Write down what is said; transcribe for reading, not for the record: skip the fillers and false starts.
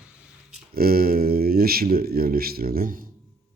Yeşili yerleştirelim.